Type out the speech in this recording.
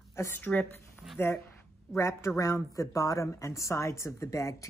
A strip that wrapped around the bottom and sides of the bag to